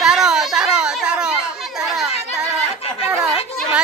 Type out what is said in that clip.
Taruh, taruh, taruh, taruh, taruh, taruh.